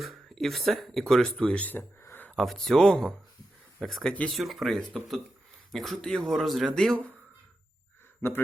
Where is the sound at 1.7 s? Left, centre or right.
Left.